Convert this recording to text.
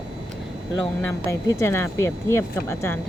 ลองนำไปพิจารณาเปรียบเทียบกับอาจารย์